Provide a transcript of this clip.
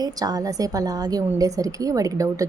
చాలాసేపు అలాగే ఉండేసరికి వాడికి డౌట్.